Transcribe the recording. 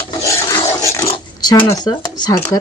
छान असं साखर.